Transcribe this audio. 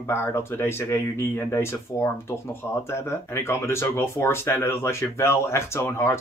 Dat we deze reunie in deze vorm toch nog gehad hebben. En ik kan me dus ook wel voorstellen dat als je wel echt zo'n hard